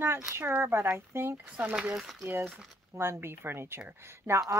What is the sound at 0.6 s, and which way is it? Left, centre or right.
Speech, right.